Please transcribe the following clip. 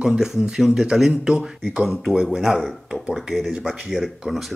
Con defunción de talento y con tu ego en alto, porque eres bachiller conocedor.